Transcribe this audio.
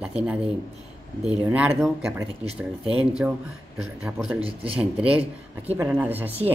La cena de Leonardo, que aparece Cristo en el centro, los apóstoles de tres en tres. Aquí para nada es así.